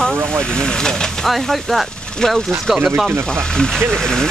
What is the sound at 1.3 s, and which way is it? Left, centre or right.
Speech, centre.